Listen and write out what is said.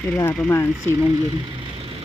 เวลาประมาณ4 โมงเย็น